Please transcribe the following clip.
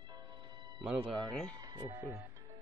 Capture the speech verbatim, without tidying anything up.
Manovrare. Oh, cos'è?